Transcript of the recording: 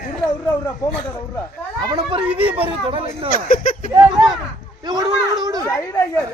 உர்றா உர்றா உர்றா, போக மாட்டாடா, உர்றா. அவனை பாரு, இதையும் பாரு, தொடல இன்னும். ஏய், ஓடு ஓடு ஓடு ஓடு. சைடா.